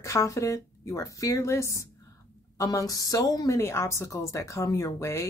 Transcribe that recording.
Confident, you are fearless among so many obstacles that come your way.